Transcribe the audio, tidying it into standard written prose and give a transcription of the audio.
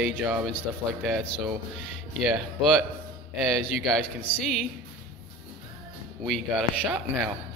Day job and stuff like that. So yeah, but as you guys can see, we got a shop now.